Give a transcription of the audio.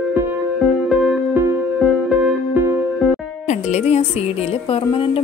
കണ്ടില്ലേ, ഇത് ഞാൻ CD-യിൽ പെർമനന്റ്.